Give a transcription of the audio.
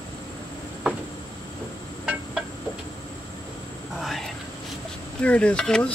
There it is, fellas.